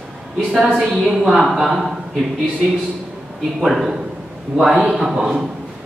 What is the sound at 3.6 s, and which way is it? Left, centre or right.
A woman's voice, centre.